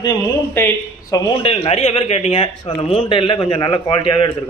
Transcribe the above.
இது Moon tail. So Moon tail நிறைய பேர் கேட்டீங்க. ஸோ அந்த மூன் டைலில் கொஞ்சம் நல்ல குவாலிட்டியாகவே எடுத்துருக்கோம்.